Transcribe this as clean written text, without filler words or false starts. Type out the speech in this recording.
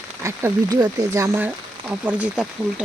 একটা ভিডিওতে যে আমার অপরাজিতা ফুলটা।